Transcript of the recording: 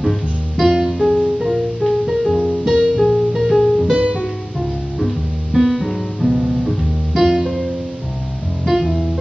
(no speech)